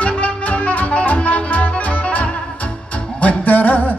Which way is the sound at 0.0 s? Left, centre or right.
Left.